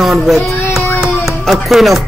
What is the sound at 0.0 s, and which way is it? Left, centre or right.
Child singing, centre.